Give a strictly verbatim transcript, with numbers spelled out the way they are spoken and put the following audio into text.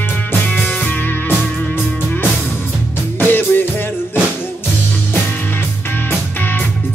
Mary had a little lamb.